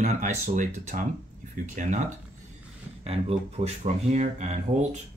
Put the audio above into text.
Not isolate the thumb if you cannot. And we'll push from here and hold.